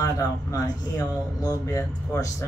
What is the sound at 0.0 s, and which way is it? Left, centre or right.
Speech, left.